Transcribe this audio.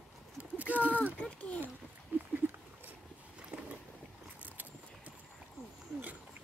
Go, good girl.